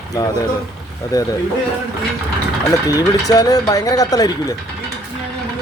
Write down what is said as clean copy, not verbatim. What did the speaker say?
അതെ അതെ അതെ അതെ. അല്ല, തീ പിടിച്ചാൽ ഭയങ്കര കത്തലായിരിക്കൂലേ? തീ പിടിച്ച് കഴിഞ്ഞാൽ.